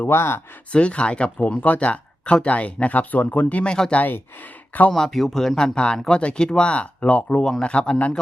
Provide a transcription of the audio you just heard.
รือว่าซื้อขายกับผมก็จะเข้าใจนะครับ ส่วนคนที่ไม่เข้าใจ เข้ามาผิวเผินผ่านๆก็จะคิดว่าหลอกลวงนะครับ อันนั้นก็